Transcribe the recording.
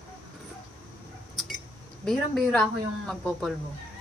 Bihirang-bihira ako yung magpopolvo.